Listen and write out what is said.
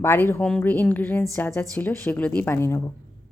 বাড়ির home ingredients যা যা ছিল সেগুলো দিয়ে বানিয়ে নেব।